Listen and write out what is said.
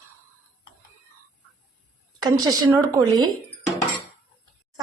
Consistency ನೋಡ್ಕೊಳ್ಳಿ.